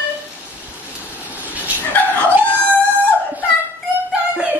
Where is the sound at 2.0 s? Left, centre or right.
Left.